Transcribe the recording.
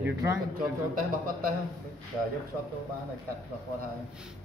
You try. ជាប់ចូលតេស្តរបស់គាត់តេស្តយើងភ្ជាប់ចូលបានហើយកាត់របស់គាត់ហើយ។